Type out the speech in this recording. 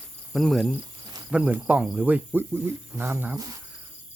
มันเหมือนปล่องเลยเว้ยอุ้ยอุ้ยอุ้ยน้ำน้ำ